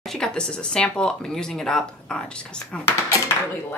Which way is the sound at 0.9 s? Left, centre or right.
Centre.